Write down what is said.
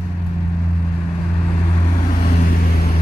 (no speech)